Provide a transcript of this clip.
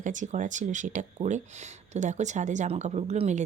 কাছি করা ছিল সেটা করে তো দেখো ছাদে জামা কাপড়গুলো মেলে।